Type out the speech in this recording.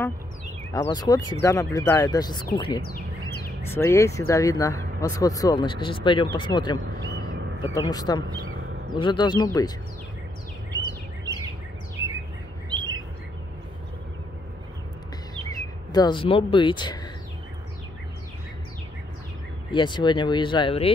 А восход всегда наблюдаю, даже с кухни своей всегда видно восход солнышка. Сейчас пойдем посмотрим, потому что уже должно быть. Должно быть. Я сегодня выезжаю в рейс.